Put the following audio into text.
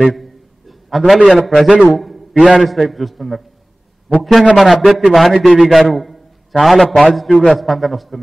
లేదు. అందువల్ల ఇలా ప్రజలు బీఆర్ఎస్ వైపు చూస్తున్నారు. ముఖ్యంగా మన అభ్యర్థి వాణిదేవి గారు చాలా పాజిటివ్ గా స్పందన వస్తున్నది.